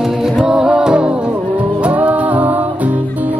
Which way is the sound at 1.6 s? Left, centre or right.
Right.